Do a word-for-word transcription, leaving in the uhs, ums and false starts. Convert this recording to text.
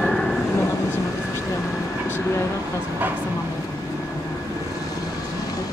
いろんな島と、そしてあのお知り合いだったその奥様も。